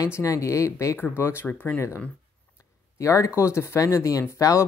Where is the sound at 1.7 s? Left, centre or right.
Left.